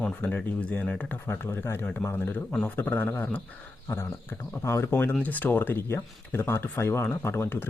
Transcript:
Confident ആയിട്ട് use ചെയ്യാനായിട്ട് ടഫായിട്ടുള്ള ഒരു കാര്യമായിട്ട് മാറുന്നതിന്റെ ഒരു one of the പ്രധാന കാരണം അതാണ് കേട്ടോ. അപ്പോൾ ആ ഒരു പോയിന്റ് ഒന്ന് ജസ്റ്റ് ഓർത്തിരിക്കുക. ഇത് പാർട്ട് 5 ആണ്. പാർട്ട് 1, 2, 3.